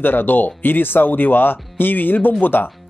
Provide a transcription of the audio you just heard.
더라도 1위 사우디와 2위 일본보다